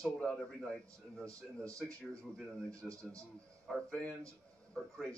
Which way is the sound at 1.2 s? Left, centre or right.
Right.